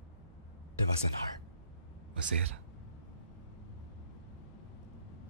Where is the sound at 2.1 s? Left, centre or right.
Right.